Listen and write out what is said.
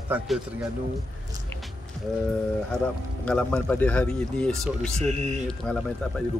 Datang ke Terengganu. Harap pengalaman pada hari ini, esok lusa ni pengalaman yang tak dapat dilupakan.